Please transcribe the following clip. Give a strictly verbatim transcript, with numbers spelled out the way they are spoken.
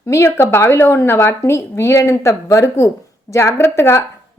మీ యొక్క బావిలో ఉన్న వాటిని వీలైనంత వరకు జాగ్రత్తగా.